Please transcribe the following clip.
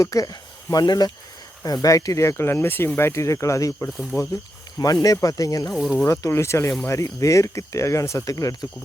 மண்ணில் பாக்டீரியாக்கள், நன்மை செய்யும் பாக்டீரியாக்கள் அதிகப்படுத்தும் போது மண்ணே பார்த்திங்கன்னா ஒரு உரத் தொழிற்சாலையை மாதிரி வேருக்கு தேவையான சத்துக்களை எடுத்து கொடுக்கும்.